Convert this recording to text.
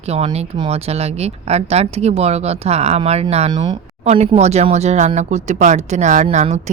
অনেক মজা লাগে। আর তার থেকে বড় কথা, আমার নানু অনেক মজার মজার রান্না করতে পারতেন। আর নানুর থেকে।